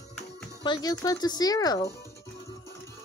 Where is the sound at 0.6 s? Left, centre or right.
Centre.